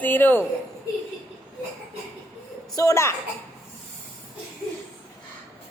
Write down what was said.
શીરો. સોડા.